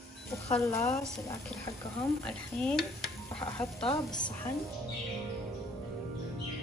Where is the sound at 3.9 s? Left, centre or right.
Centre.